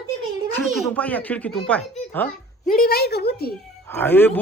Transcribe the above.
खिडकीतून पाय, या खिडकीतून पाय. हा. हिडी बाई का भूती? हाय.